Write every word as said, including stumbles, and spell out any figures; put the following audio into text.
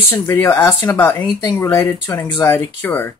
Recent video asking about anything related to an anxiety cure.